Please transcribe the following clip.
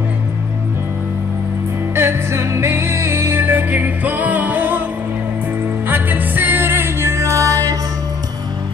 It's me looking for. I can see it in your eyes.